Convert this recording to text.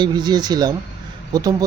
ভিজিয়েছিলাম। প্রথম।